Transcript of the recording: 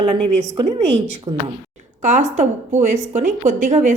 అన్నీ వేసుకొని వేయించుకుందాం. కాస్త ఉప్పు వేసుకొని కొద్దిగా.